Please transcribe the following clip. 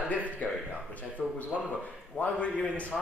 Lift going up, which I thought was wonderful. Why weren't you inside?